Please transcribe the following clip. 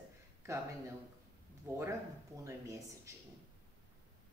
Kamenog dvora na punoj mjesečini.